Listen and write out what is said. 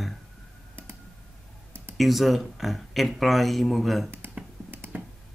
User, employee model.